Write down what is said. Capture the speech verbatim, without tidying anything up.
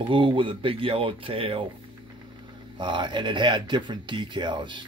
Blue with a big yellow tail, uh, and it had different decals.